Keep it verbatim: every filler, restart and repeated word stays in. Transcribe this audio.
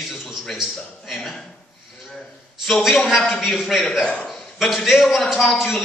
Jesus was raised up. Amen. So we don't have to be afraid of that. But today I want to talk to you a